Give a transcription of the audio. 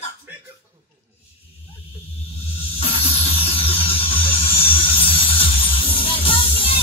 (no speech)